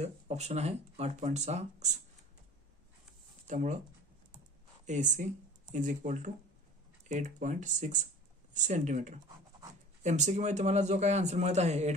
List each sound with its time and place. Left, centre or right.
0.0 s speech: right
3.4 s speech: right
4.8 s speech: right